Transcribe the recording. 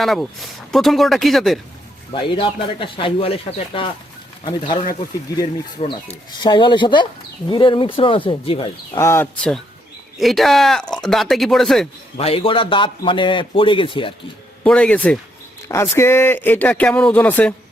জানাবো। প্রথম গরুটা কি জাতের? ভাই, এটা আপনার একটা শাহিওয়ালের সাথে একটা আমি ধারণা করছি গিরের মিশ্রণ আছে। শাহিওয়ালের সাথে গিরের মিশ্রণ আছে। জি ভাই। আচ্ছা, এটা দাঁতে কি পড়েছে? ভাই, এগোটা দাঁত মানে পড়ে গেছে আর কি। পড়ে গেছে। আজকে এটা কেমন ওজন আছে?